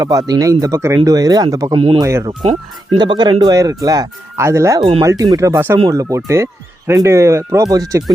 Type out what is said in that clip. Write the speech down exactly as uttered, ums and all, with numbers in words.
பார்த்தீங்கன்னா இந்த பக்கம் ரெண்டு ஒயரு, அந்த பக்கம் மூணு ஒயர் இருக்கும். இந்த பக்கம் ரெண்டு ஒயர் இருக்குல்ல, அதில் உங்கள் மல்டிமீட்டரை பஸர் மோடில் போட்டு ரெண்டு ப்ரோப்பை வச்சு செக் பண்ணி.